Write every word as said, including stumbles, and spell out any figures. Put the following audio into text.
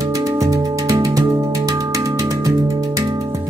(no speech)